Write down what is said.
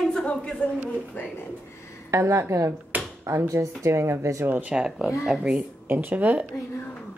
Because I'm excited. I'm not going to, I'm just doing a visual check of every inch of it. I know.